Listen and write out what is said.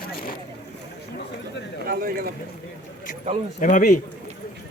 এ ভাবি।